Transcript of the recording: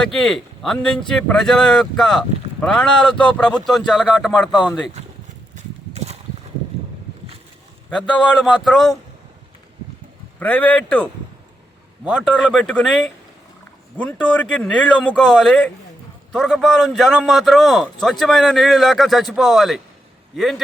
అందించి ప్రజల యొక్క ప్రాణాలతో ప్రభుత్వం చెలగాటమాడుతూ ఉంది. పెద్దవాళ్ళు మాత్రం ప్రైవేటు మోటార్లు పెట్టుకుని గుంటూరుకి నీళ్లు అమ్ముకోవాలి. తురకపాలెం జనం మాత్రం స్వచ్ఛమైన నీళ్లు లేక చచ్చిపోవాలి. ఏంటి?